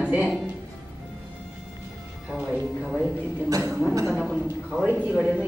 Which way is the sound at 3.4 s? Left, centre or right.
Right.